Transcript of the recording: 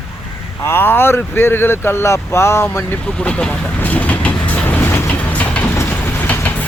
6 பேர்களுக்கு அல்லாஹ் பாவ மன்னிப்பு கொடுக்க மாட்டான்.